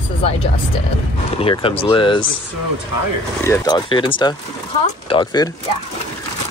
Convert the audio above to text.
As I just did. And here comes Liz. So tired. You have dog food and stuff? Huh? Dog food? Yeah.